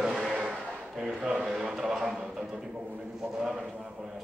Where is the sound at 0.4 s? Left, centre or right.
Right.